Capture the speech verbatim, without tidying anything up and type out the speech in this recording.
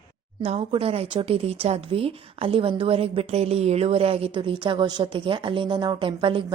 ನಾವು ಕೂಡ ರಾಯಚೋಟಿ ರೀಚ್ ಆದ್ವಿ. ಅಲ್ಲಿ ಒಂದೂವರೆಗೆ ಬಿಟ್ಟರೆ ಇಲ್ಲಿ ಏಳುವರೆ ಆಗಿತ್ತು ರೀಚ್ ಆಗೋ ಅಷ್ಟೊತ್ತಿಗೆ. ಅಲ್ಲಿಂದ ನಾವು ಟೆಂಪಲಿಗೆ.